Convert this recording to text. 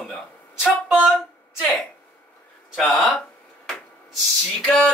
첫 번째, 자, 지각.